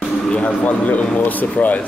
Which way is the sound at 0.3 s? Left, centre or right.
Left.